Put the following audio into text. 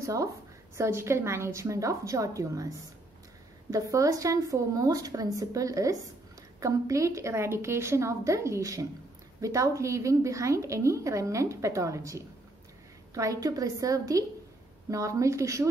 Of surgical management of jaw tumors. The first and foremost principle is complete eradication of the lesion without leaving behind any remnant pathology. Try to preserve the normal tissue.